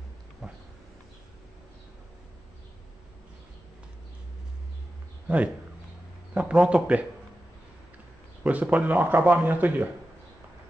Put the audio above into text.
Aí, tá pronto o pé. Depois você pode dar um acabamento aqui, ó.